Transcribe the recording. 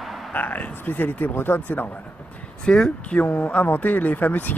Ah, une spécialité bretonne, c'est normal. C'est eux qui ont inventé les fameux cigares.